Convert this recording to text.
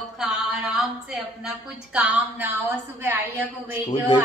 खा आराम से, अपना कुछ काम ना हो, सुबह आइया को भेजो।